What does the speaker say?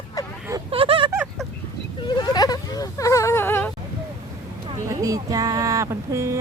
สวัสดีจ้าเพื่